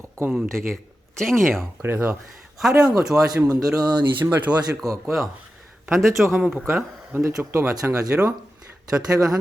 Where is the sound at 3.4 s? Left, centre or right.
Right.